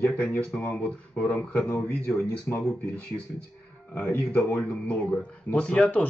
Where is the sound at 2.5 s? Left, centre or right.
Left.